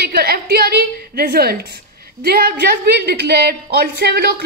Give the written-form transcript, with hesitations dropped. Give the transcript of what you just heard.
Taker FTRE results. They have just been declared on 7 o'clock.